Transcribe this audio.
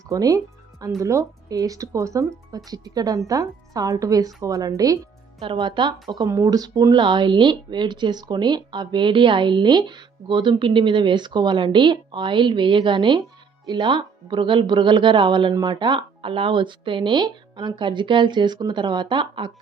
కొని అందులో టేస్ట్ కోసం ఒక చిటికెడంతా సాల్ట్ వేసుకోవాలండి. తర్వాత ఒక 3 స్పూన్ల ఆయిల్ని వేడి చేసుకొని ఆ వేడి ఆయిల్ని గోధుమ పిండి మీద వేసుకోవాలండి. ఆయిల్ వేయగానే ఇలా బురగలు బురగలుగా రావాలన్నమాట. అలా వస్తేనే మనం కజ్జికాయలు చేసుకున్న తర్వాత ఆ